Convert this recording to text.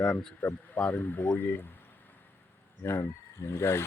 Yan, si Paring Boying. Yan, yan guys.